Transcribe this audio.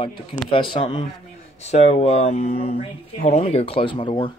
Like to confess something. So, hold on, let me go close my door.